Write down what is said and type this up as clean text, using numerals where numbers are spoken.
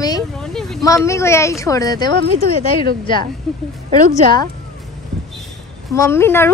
Mummy को यही छोड़ देते। मम्मी तू इधर ही रुक जा, रुक जा मम्मी ना।